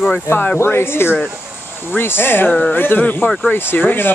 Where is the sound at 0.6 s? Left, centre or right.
Left.